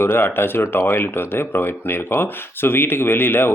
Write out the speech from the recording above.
ஒரு attach toilet வந்து provide பண்ணியிருக்கோம். ஸோ வீட்டுக்கு வெளியில்.